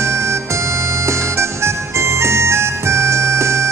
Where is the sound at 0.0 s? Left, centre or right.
Right.